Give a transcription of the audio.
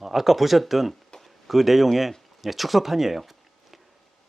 아까 보셨던 그 내용의 축소판이에요.